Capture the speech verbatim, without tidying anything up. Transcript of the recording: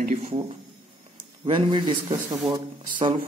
Twenty-four. When we discuss about sulfur.